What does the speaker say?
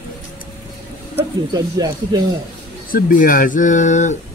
喝酒专家是这样的。是 beer 还是？